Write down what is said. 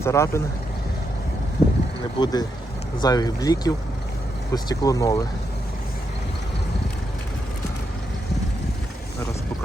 Царапин, не буде зайвих бліків, бо стекло нове. Зараз покажу.